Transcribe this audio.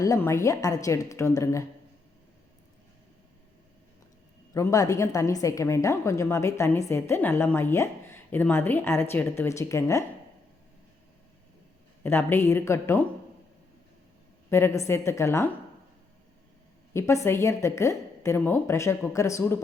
நல்ல மைய அரைச்சி எடுத்துகிட்டு வந்துடுங்க. ரொம்ப அதிகம் தண்ணி சேர்க்க வேண்டாம், கொஞ்சமாகவே தண்ணி சேர்த்து நல்லா மைய இது மாதிரி அரைச்சி எடுத்து வச்சுக்கோங்க. இது அப்படியே இருக்கட்டும், பிறகு சேர்த்துக்கலாம். இப்போ செய்யறதுக்கு திரும்பவும் ப்ரெஷர் குக்கரை சூடு.